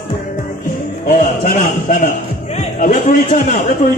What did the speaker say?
Hold on, time out, time out. Referee, time out, referee.